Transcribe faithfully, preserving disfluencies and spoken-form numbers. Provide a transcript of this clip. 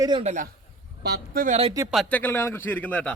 Area ഉണ്ടല്ലോ, പത്ത് variety പച്ചക്കറികളാണ് കൃഷി ചെയ്തിരിക്കുന്നത് കേട്ടാ.